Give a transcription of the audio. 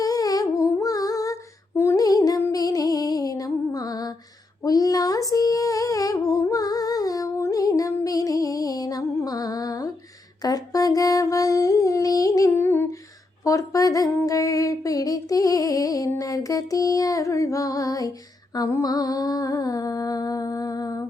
உமா உன்னை நம்பினேன் அம்மா, உல்லாசியே உமா உன்னை நம்பினேன் அம்மா. கற்பகவல்லி நின் பொற்பதங்கள் பிடித்தேன் நற்கதி அருள்வாய் அம்மா.